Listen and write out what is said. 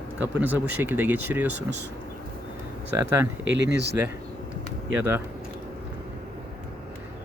Kapınıza bu şekilde geçiriyorsunuz. Zaten elinizle ya da